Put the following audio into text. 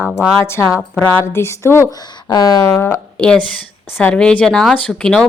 వాచ ప్రార్థిస్తూ, ఎస్, సర్వేజనా సుఖినో.